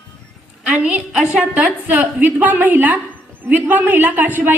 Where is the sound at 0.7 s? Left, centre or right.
Centre.